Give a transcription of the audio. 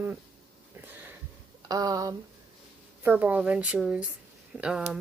Furball Adventures.